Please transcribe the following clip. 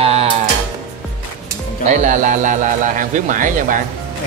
Đây là hàng khuyến mãi nha bạn.